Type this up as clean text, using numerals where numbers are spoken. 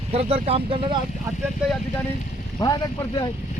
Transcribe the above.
खरं तर काम करणारे अत्यंत या ठिकाणी भयानक परिस्थिती आहे.